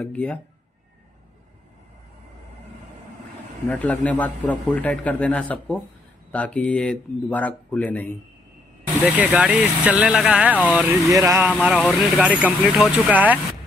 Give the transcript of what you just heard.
लग गया। नट लगने के बाद पूरा फुल टाइट कर देना है सबको, ताकि ये दोबारा खुले नहीं। देखिए गाड़ी चलने लगा है और ये रहा हमारा हॉर्नेट गाड़ी कंप्लीट हो चुका है।